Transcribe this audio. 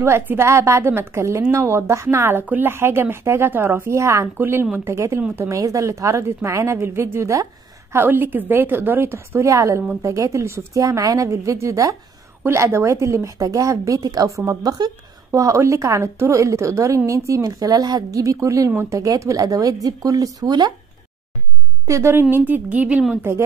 دلوقتي بقى بعد ما اتكلمنا ووضحنا على كل حاجة محتاجة تعرفيها عن كل المنتجات المتميزة اللي اتعرضت معانا في الفيديو ده، هقولك إزاي تقدري تحصلي على المنتجات اللي شفتيها معانا في الفيديو ده والأدوات اللي محتاجاها في بيتك أو في مطبخك، وهقولك عن الطرق اللي تقدري ان انتي من خلالها تجيبي كل المنتجات والأدوات دي بكل سهولة. تقدري ان انتي تجيبي المنتجات.